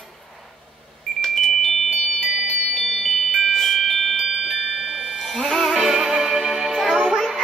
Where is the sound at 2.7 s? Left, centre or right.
Centre.